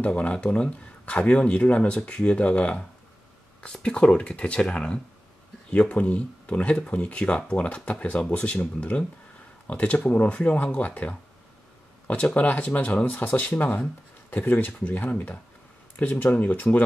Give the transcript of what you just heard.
한다거나 또는 가벼운 일을 하면서 귀에다가 스피커로 이렇게 대체를 하는 이어폰이 또는 헤드폰이 귀가 아프거나 답답해서 못 쓰시는 분들은 대체품으로는 훌륭한 것 같아요. 어쨌거나 하지만 저는 사서 실망한 대표적인 제품 중에 하나입니다. 그래서 지금 저는 이거 중고장.